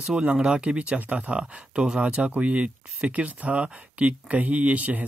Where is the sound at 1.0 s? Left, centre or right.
Right.